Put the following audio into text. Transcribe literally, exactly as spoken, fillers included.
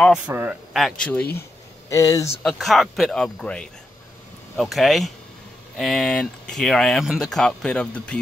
Offer actually is a cockpit upgrade, okay? And here I am in the cockpit of the P.